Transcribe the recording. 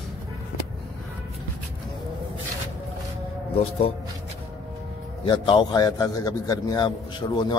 दोस्तों यह ताव खाया था, जैसे कभी गर्मियाँ शुरू होने।